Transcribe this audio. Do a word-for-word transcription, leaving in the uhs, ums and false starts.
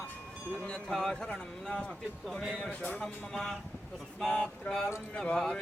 ಅನ್ಯಥಾ ಶರಣಂ ನಾಸ್ತಿ ತ್ವಮೇವ ಶರಣಂ ಮಮ ತಸ್ಮಾತ್ ಕಾರುಣ್ಯಭಾವೇನ.